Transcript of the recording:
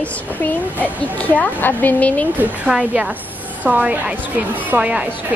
Ice cream at IKEA. I've been meaning to try their soy ice cream, soya ice cream.